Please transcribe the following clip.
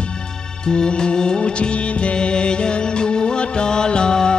Cú mù chi tê dân vua cho lo.